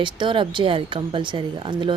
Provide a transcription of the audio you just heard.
బ్రష్తో రబ్ చేయాలి కంపల్సరీగా. అందులో.